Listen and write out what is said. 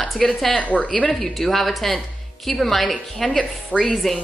To get a tent, or even if you do have a tent, keep in mind it can get freezing.